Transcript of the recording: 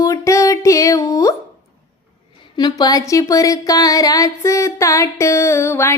कुठ ठेवू? न पाची प्रकाराच ताट.